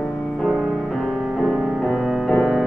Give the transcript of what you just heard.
(no speech)